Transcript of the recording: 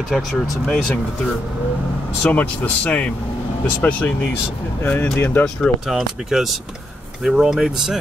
Architecture, it's amazing that they're so much the same, especially in the industrial towns, because they were all made the same.